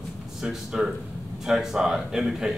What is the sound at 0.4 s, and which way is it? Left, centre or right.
Speech, centre.